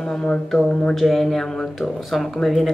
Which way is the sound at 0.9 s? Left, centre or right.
Centre.